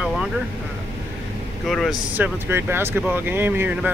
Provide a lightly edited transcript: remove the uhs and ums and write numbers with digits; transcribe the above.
Longer. Go to a 7th grade basketball game here in about